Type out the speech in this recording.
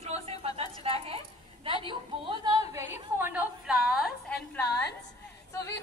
से पता चला है that you both are very fond of flowers and plants. So we